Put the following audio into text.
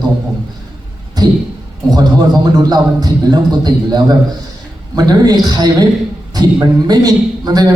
รงๆผม ผิดผมขอโทษเพราะมนุษย์เรามันผิดเป็นเรื่องปกติอยู่แล้วแบบ มันจะไม่มีใครไม่ผิดมันไม่มีมันเป็นไป